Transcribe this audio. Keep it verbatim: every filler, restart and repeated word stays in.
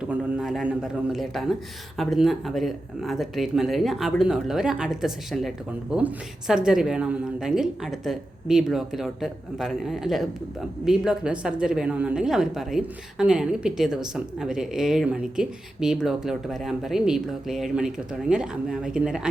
കൊണ്ടുവന്ന് നാലാം നമ്പർ റൂമിലോട്ടാണ്. അവിടുന്ന് അവർ അത് ട്രീറ്റ്മെൻറ്റ് കഴിഞ്ഞ് അവിടുന്ന് ഉള്ളവർ അടുത്ത സെഷനിലോട്ട് കൊണ്ടുപോകും. സർജറി വേണമെന്നുണ്ടെങ്കിൽ അടുത്ത് ബി ബ്ലോക്കിലോട്ട് പറഞ്ഞ്, അല്ല, ബി ബ്ലോക്കിൽ സർജറി വേണമെന്നുണ്ടെങ്കിൽ അവർ പറയും. അങ്ങനെയാണെങ്കിൽ പിറ്റേ ദിവസം അവർ ഏഴ് മണിക്ക് ബി ബ്ലോക്കിലോട്ട് വരാൻ പറയും. ബി ബ്ലോക്കിൽ ഏഴ് മണിക്ക് തുടങ്ങിയാൽ വൈകുന്നേരം.